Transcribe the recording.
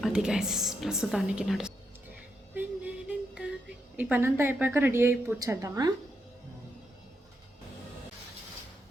అది గైస్ ప్రస్తుతానికి నడుస్తుంది. ఈ పని అంతా అయిపోయాక రెడీ అయి పూజ చేద్దామా?